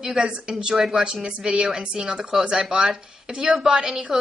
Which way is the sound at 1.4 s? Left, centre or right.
Centre.